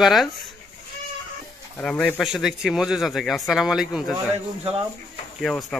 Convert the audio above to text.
বারাজ। আর আমরা এই পাশে দেখছি মজু চাচাকে। আসসালামু আলাইকুম চাচা। ওয়ালাইকুম সালাম। কি অবস্থা?